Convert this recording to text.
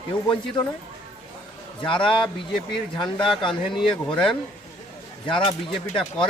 কেউ বঞ্চিত নয়। যারা বিজেপির ঝান্ডা কাঁধে নিয়ে ঘোরেন, যারা বিজেপিটা করেন।